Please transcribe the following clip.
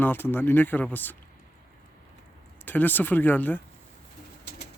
Altından inek arabası. Tele 0 geldi.